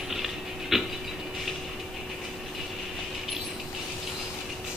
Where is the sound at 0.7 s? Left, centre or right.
Centre.